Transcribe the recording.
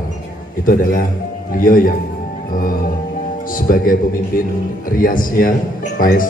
Itu adalah beliau yang sebagai pemimpin riasnya, Paes.